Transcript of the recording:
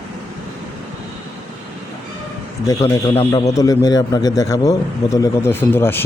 দেখুন, এখন আমরা বোতলে মেরে আপনাকে দেখাবো বোতলে কত সুন্দর আসে।